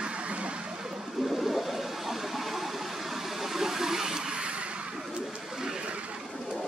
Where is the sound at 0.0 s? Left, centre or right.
Right.